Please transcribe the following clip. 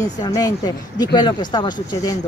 Inizialmente di quello che stava succedendo.